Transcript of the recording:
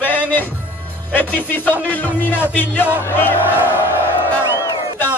Bene e ti si sono illuminati gli occhi.